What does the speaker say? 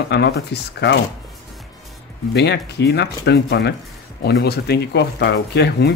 A nota fiscal bem aqui na tampa, né? Onde você tem que cortar, o que é ruim.